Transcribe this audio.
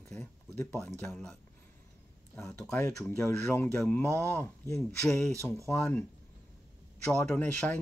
Kuv twb pom ncaws lawm. Tus qaib yuav tsum ncaws zoo ncaws mob yeej ntse xoom khuan. Tso rau nej saib.